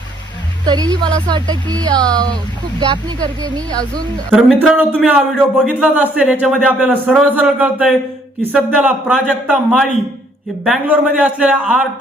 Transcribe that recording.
तरीही मला असं वाटतं की खूप गॅपनी करते मी अजून. तर मित्रांनो, तुम्ही हा व्हिडिओ बघितलाच असेल. याच्यामध्ये आपल्याला सरळ सरळ कळतंय की सध्याला प्राजक्ता माळी हे बँगलोरमध्ये असलेल्या आर्ट.